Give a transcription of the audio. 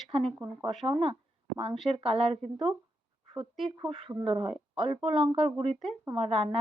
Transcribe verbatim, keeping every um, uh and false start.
খানিকক্ষণ কষাও না, মাংসের কালার কিন্তু সত্যিই খুব সুন্দর হয়। অল্প লঙ্কার গুঁড়িতে তোমার রান্না।